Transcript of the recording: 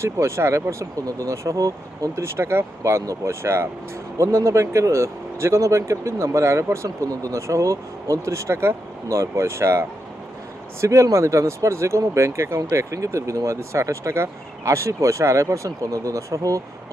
পয়সা, 2.5% প্রণোদনা সহ 29 টাকা 52 পয়সা। অন্যান্য ব্যাংকের যে কোনো ব্যাংকের পিন নাম্বারে 2.5% প্রণোদনা সহ 29 টাকা 9 পয়সা। CBL money transfer যে কোনো ব্যাংক অ্যাকাউন্টে 1 রিঙ্গিতের বিনিময়ে দিচ্ছে 28 টাকা 80 পয়সা, 2.5% প্রণোদনা সহ।